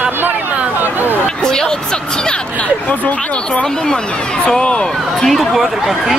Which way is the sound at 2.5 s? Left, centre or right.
Left.